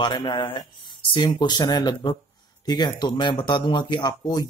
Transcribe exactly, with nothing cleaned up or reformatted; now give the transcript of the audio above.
बारह में आया है, सेम क्वेश्चन है लगभग, ठीक है। तो मैं बता दूंगा कि आपको।